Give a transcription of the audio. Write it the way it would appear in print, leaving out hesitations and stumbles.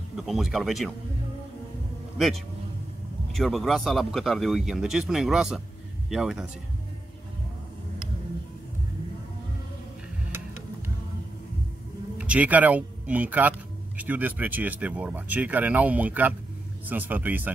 După muzica lui vecinul. Deci, ciorbă groasă la bucătar de weekend. De ce spunem groasă? Ia uitați. Cei care au mâncat știu despre ce este vorba. Cei care n-au mâncat sunt sfătuiți să